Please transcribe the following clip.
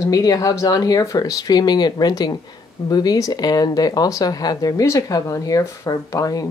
Media Hub's on here for streaming and renting movies, and they also have their Music Hub on here for buying